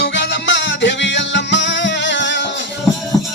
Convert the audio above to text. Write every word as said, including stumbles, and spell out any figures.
కాదమ్మా దేవి ఎల్లమ్మ.